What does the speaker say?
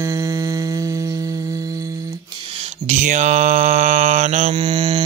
ध्यानम.